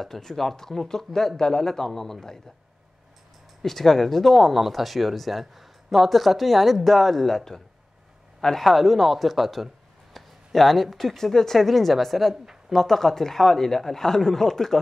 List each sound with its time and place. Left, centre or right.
0.0 s speech: centre
3.6 s speech: centre
8.6 s speech: centre
11.6 s speech: centre